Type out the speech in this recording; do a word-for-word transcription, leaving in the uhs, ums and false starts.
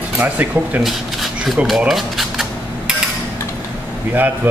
Nicely cooked in sugar water. We add the